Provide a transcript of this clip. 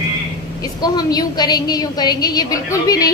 इसको हम यूं करेंगे यूं करेंगे, ये बिल्कुल भी नहीं।